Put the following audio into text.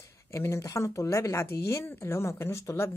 من امتحان الطلاب العاديين اللي هم ما كانوش طلاب.